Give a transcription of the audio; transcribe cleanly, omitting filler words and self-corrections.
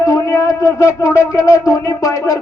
दोन्ही हात जसं पुढे केलं, दोन्ही पाय जर.